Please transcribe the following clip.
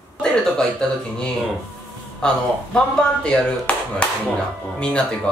ホテルとか行った時に、パンパンってやるのよ、みんな。みんなっていうか。